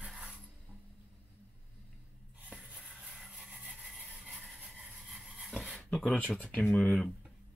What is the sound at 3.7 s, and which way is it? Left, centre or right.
Sawing, centre.